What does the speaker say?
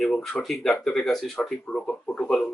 এবং সঠিক ডাক্তারের কাছে সঠিক প্রোটোকল।